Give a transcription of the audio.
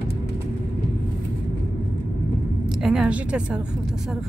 Enerji tasarrufu.